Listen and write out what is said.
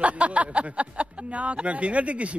No, claro. Imagínate que si